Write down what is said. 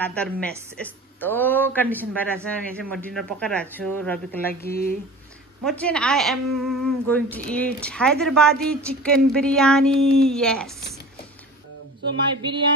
Another mess. यस्तो condition भइरहेछ। यहाँ चाहिँ म डिनर पकाइरहेको छु रविको लागि। म चाहिँ I am going to eat Hyderabadi chicken biryani. Yes, so my biryani.